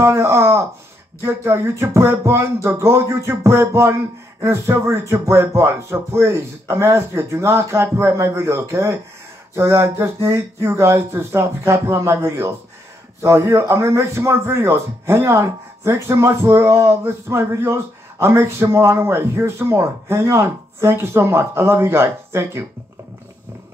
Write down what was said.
Trying to get the YouTube play button, the gold YouTube play button, and the silver YouTube play button. So please, I'm asking you, do not copyright my videos, okay? So I just need you guys to stop copyrighting my videos. So here, I'm going to make some more videos. Hang on. Thanks so much for listening to my videos. I'll make some more on the way. Here's some more. Hang on. Thank you so much. I love you guys. Thank you.